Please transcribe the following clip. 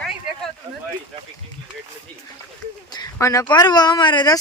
અને પર્વ અમારે.